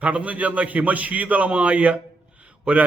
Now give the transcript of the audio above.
കടന്നു ചെന്ന ഹിമശീതളമായ ഒരു